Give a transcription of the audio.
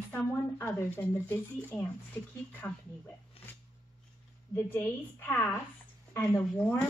Someone other than the busy ants to keep company with. The days passed and the warm